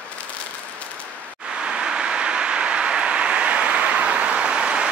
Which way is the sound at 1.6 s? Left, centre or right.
Centre.